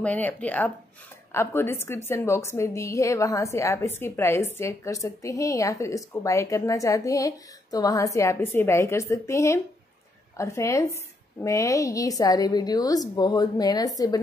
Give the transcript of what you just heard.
मैंने अपने आपको डिस्क्रिप्शन बॉक्स में दी है, वहाँ से आप इसकी प्राइस चेक कर सकते हैं या फिर इसको बाय करना चाहते हैं तो वहाँ से आप इसे बाय कर सकते हैं। और फ्रेंड्स, मैं ये सारे वीडियोस बहुत मेहनत से बना।